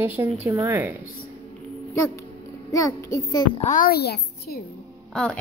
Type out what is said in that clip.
Mission to Mars. Look, look, it says Olliest too. Oh,